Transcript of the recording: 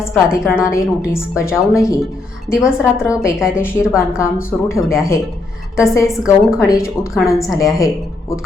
प्राधिकरणाने नोटीस बजावूनही दिवसरात्र बेकायदेशीर बांधकाम सुरू ठेवले आहे. तसेच गौण खनिज उत्खनन झाले आहे.